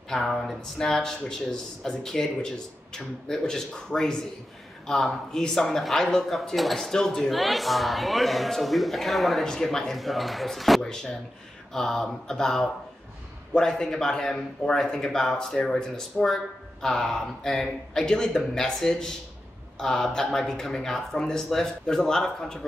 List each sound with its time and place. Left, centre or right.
0.1 s speech: centre